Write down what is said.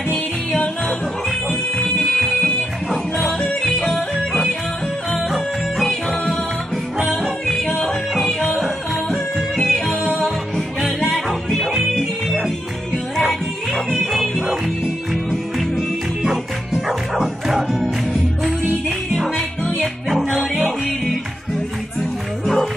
우리들은 맑고 예쁜 노래들을 부르지요.